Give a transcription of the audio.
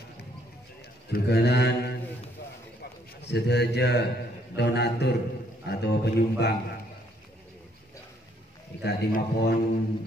Jhughânan sadhâjâ donatur atau penyumbang è ka'dimma pon.